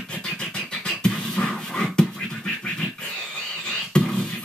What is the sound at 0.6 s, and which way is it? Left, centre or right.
Beatboxing, centre.